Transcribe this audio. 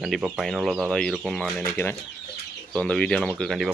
கண்டிப்பாக பயனுள்ளதாக தான் இருக்கும்னு நான் நினைக்கிறேன். ஸோ அந்த வீடியோ நமக்கு கண்டிப்பாக.